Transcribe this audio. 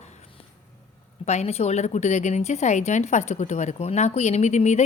పైన షోల్డర్ కుట్టు దగ్గర నుంచి side joint first కుట్టు వరకు నాకు 8 మీద